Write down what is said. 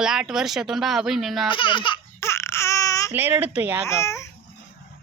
8 वर्षातून भावा बहिणीनं आपल्या लय रडतोय आगाव.